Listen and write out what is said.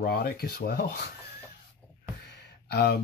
Erotic as well.